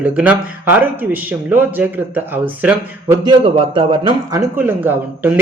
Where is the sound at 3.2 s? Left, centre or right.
Right.